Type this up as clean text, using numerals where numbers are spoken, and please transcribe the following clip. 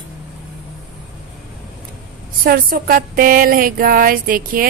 सरसों का तेल है गाइस, देखिए।